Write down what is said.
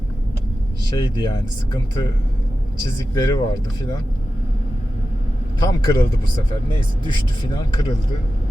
Şeydi yani, sıkıntı çizikleri vardı filan. Tam kırıldı bu sefer. Neyse, düştü filan, kırıldı.